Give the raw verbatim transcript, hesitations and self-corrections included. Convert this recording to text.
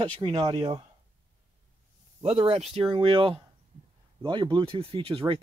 Touchscreen audio, leather wrapped steering wheel with all your Bluetooth features right